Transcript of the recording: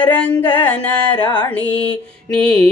ರಂಗನ ರಾಣಿ. ನೀ.